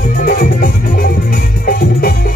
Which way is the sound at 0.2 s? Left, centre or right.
Left.